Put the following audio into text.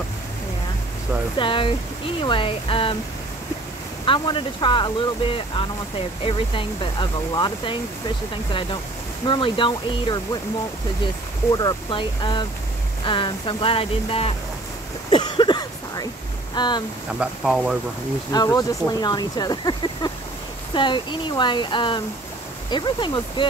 Yeah. So anyway, I wanted to try a little bit. I don't want to say of everything, but of a lot of things, especially things that I normally don't eat or wouldn't want to just order a plate of. So I'm glad I did that. Sorry. I'm about to fall over. I'm using you for support. We'll just lean on each other. So anyway, everything was good.